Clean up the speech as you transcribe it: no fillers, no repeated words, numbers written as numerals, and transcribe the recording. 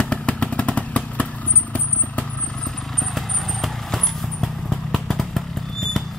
(no speech)